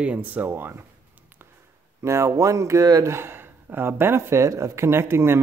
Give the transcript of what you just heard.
And so on. Now, one good benefit of connecting them